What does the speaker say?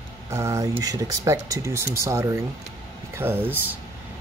You should expect to do some soldering because